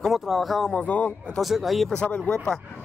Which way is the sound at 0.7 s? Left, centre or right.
Left.